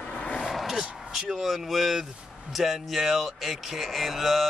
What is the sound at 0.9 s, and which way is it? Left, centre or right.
A man's voice, centre.